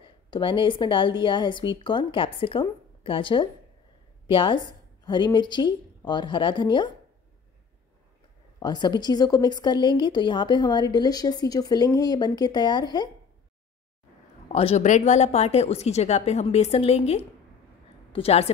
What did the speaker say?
तो मैंने इसमें डाल दिया है sweet corn, capsicum, गाजर, प्याज, हरी मिर्ची और हरा धनिया, और सभी चीज़ों को मिक्स कर लेंगे। तो यहाँ पे हमारी डिलीशियस सी जो फिलिंग है ये बनके तैयार है। और जो ब्रेड वाला पार्ट है उसकी जगह पे हम बेसन लेंगे। तो 4 से